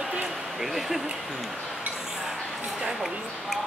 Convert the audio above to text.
Really?